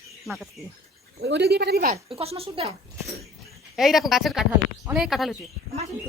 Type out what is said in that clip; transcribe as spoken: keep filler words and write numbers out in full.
মা কাছে দিয়ে। ওইটা দিয়ে পাঠাবি বার ওই কসমা সুদ্ধা। এই দেখো গাছের কাঁঠাল, অনেক কাঁঠাল হয়েছে।